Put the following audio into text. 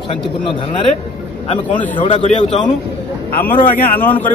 ଶାନ୍ତିପୂର୍ଣ୍ଣ ଧାରଣାରେ ଆମେ କୌଣସି ଝଗଡ଼ା କରିବାକୁ ଚାହୁଁନୁ। ଆମର ଆଜ୍ଞା ଆନ୍ଦୋଳନ।